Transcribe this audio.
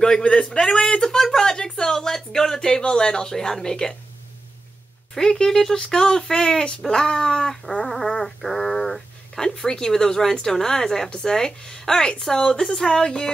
Going with this, but anyway, it's a fun project, so let's go to the table and I'll show you how to make it. Freaky little skull face, blah, grr. Kind of freaky with those rhinestone eyes, I have to say. All right, so this is how you